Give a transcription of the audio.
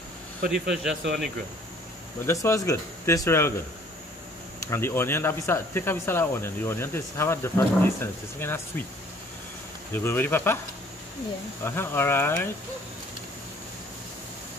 Put the fish just on the grill. But this was good. Tastes real good. And the onion, that piece of, take a piece of that onion. The onion tastes have a different taste in it. It's kind of sweet. You going with the pepper? Yeah. Uh-huh, alright.